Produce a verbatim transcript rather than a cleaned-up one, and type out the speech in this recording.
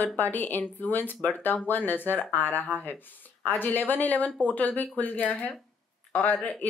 Third party influence बढ़ता हुआ नजर आ रहा है। आज eleven eleven portal भी खुल गया है और।